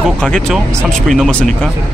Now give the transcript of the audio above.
곧 가겠죠? 30분이 넘었으니까.